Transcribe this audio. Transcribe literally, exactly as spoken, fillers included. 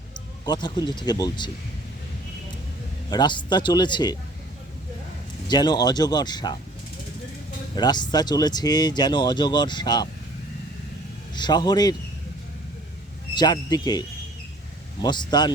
কথাকুঞ্জ থেকে বলছি, রাস্তা চলেছে যেন অজগর সাপ, রাস্তা চলেছে যেন অজগর সাপ। শহরের চারদিকে মস্তান।